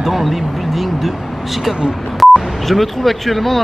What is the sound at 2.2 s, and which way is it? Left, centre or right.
Speech, centre.